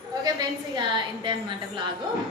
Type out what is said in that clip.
Okay friends, ఇక ఇంతే అనమాట వ్లాగు.